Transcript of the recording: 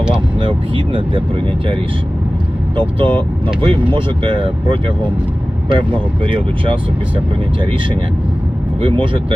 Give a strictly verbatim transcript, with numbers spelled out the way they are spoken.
Вам необхідна для прийняття рішень. Тобто, ну, ви можете протягом певного періоду часу після прийняття рішення, ви можете.